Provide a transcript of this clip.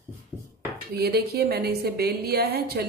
तो ये देखिए मैंने इसे बेल लिया है। चलिए।